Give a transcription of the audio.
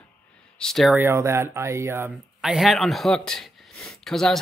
stereo that I had unhooked because I was